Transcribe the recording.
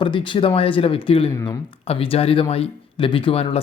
പ്രതീക്ഷിതമായ ചില വ്യക്തികളിൽ നിന്നും അവിചാരിതമായി ലഭിക്കുവാനുള്ള